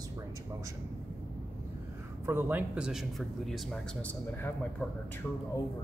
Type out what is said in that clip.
Range of motion. For the length position for gluteus maximus, I'm going to have my partner turn over.